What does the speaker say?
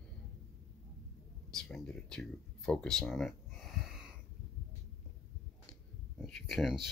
See if I can get it to focus on it. As you can